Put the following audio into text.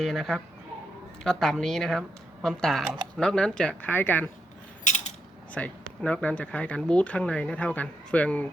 นะครับ ก็ตามนี้นะครับ ความต่างนอกนั้นจะคล้ายกัน ใส่นอกนั้นจะคล้ายกันบูทข้างในเนี่ยเท่ากัน เฟือง